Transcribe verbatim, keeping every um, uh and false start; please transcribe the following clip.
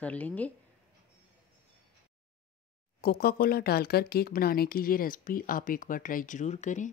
कर लेंगे। Coca Cola डालकर केक बनाने की ये रेसिपी आप एक बार ट्राई ज़रूर करें।